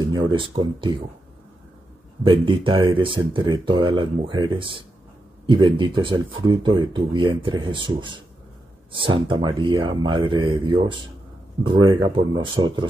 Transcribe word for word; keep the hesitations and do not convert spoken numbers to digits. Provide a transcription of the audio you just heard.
Señor es contigo. Bendita eres entre todas las mujeres, y bendito es el fruto de tu vientre Jesús. Santa María, Madre de Dios, ruega por nosotros.